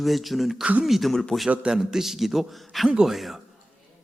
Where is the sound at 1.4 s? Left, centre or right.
Right.